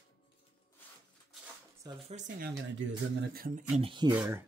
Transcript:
So the first thing I'm going to do is I'm going to come in here.